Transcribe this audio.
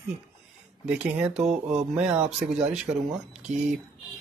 देखे हैं। तो मैं आपसे गुजारिश करूंगा कि।